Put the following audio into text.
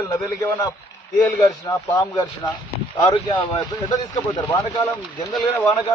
వీళ్ళకి ఏమైనా తేలు గరిచినా పాము గరిచినా ఆరోగ్యం ఎట్లా తీసుకుపోతారు? వానకాలం జనరల్గానే వానకాలం.